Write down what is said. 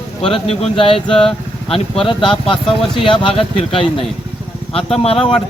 परत निघून जायचं आणि परत 10, 5-6 वर्ष या भागात फिरकाई नाही. आता मला वाटतं.